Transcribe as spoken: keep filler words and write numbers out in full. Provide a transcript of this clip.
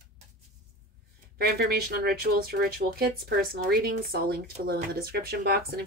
For information on rituals, for ritual kits, personal readings, all linked below in the description box. And if